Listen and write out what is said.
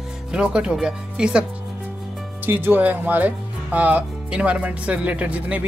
Rocket हो गया, ये सब चीज़ जो है हमारे इन्वायरमेंट से रिलेटेड जितने भी।